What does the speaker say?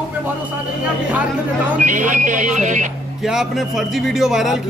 पे भरोसा नहीं है, बिहार के नेताओं ने बिहार को बर्बाद किया है। क्या आपने फर्जी वीडियो वायरल?